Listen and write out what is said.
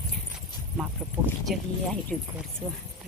આપણે પહોંચી જઈએ. આવી રહ્યું ઘર. શું?